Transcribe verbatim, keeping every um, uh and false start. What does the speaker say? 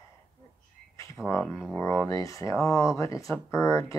People out in the world, they say, oh, but it's a bird.